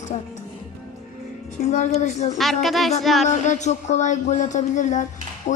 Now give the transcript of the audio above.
Attım. Şimdi arkadaşlar, uzatmalarda çok kolay gol atabilirler. O